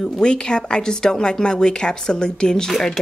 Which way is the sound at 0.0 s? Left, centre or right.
Left.